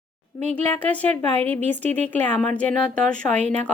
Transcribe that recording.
মেঘলা আকাশের বাইরে বৃষ্টি দেখলে আমার যেন তর সয় না।